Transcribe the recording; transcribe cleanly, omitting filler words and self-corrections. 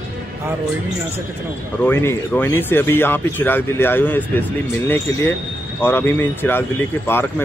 हाँ, रोहिणी यहाँ से कितना होगा? रोहिणी से अभी यहाँ पे चिराग दिल्ली आए हुए हैं स्पेशली मिलने के लिए। और अभी मैं इन चिराग दिल्ली के पार्क में।